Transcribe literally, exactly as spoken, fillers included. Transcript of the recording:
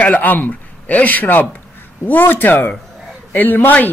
أمر، اشرب. Water، المية.